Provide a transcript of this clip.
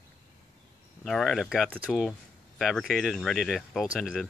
Alright, I've got the tool fabricated and ready to bolt into the